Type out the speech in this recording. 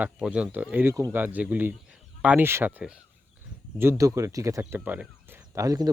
আগ পর্যন্ত এরকম গাছ যেগুলি পানির সাথে যুদ্ধ করে টিকে থাকতে পারে, তাহলে কিন্তু।